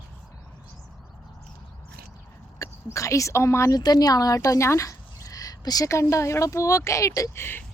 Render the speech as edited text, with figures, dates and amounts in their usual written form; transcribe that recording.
Guys, ഒമാനിൽ തന്നെയാണ് കേട്ടോ ഞാൻ. പക്ഷെ കണ്ടോ ഇവിടെ പൂവൊക്കെ ആയിട്ട്.